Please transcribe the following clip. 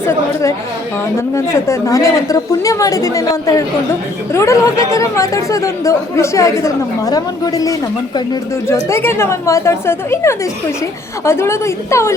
ನೋಡಿದ್ರೆ ನನ್ಗನ್ಸುತ್ತೆ ನಾನೇ ಒಂಥರ ಪುಣ್ಯ ಮಾಡಿದ್ದೀನೇನೋ ಅಂತ ಹೇಳ್ಕೊಂಡು. ರೋಡಲ್ಲಿ ಹೋಗ್ಬೇಕಾದ್ರೆ ಮಾತಾಡ್ಸೋದೊಂದು ವಿಷಯ ಆಗಿದ್ರೆ, ನಮ್ಮ ಮಾರಮ್ಮನ ಗುಡಿಲಿ ನಮ್ಮನ್ನು ಕಣ್ಣಿಡ್ದು ಜೊತೆಗೆ ನಮ್ಮನ್ನು ಮಾತಾಡ್ಸೋದು ಇನ್ನೊಂದಿಷ್ಟು ಖುಷಿ. ಅದರೊಳಗೂ ಇಂಥ ಒಳ್ಳೆ.